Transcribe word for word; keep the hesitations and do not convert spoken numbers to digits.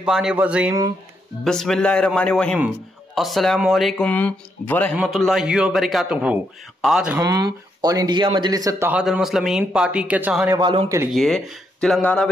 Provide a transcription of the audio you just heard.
वज़ीम बिस्मिल्लाहिर्रहमानिर्रहीम। अस्सलामु अलैकुम वरहमतुल्लाहि वबरकातुहू। आज हम ऑल इंडिया मजलिस इत्तेहादुल मुस्लिमीन पार्टी के चाहने वालों के लिए तेलंगाना।